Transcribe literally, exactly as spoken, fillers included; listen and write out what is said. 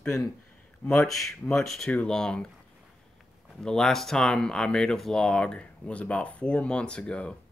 Been much, much too long. The last time I made a vlog was about four months ago.